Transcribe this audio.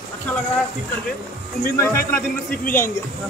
अच्छा लग रहा है सीख करके, उम्मीद नहीं था इतना दिन में सीख भी जाएंगे।